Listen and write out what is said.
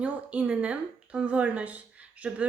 Innym tą wolność, żeby